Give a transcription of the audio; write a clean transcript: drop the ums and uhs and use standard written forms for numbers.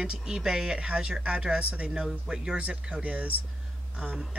Into eBay, it has your address so they know what your zip code is.